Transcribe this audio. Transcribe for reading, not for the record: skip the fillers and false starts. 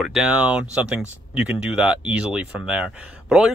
Put it down, something you can do that easily from there. But all you're